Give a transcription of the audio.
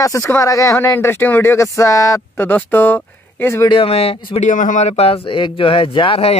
आशीष कुमार आ गए हैं interesting video के साथ। तो दोस्तों इस वीडियो में हमारे पास एक जो है जार है।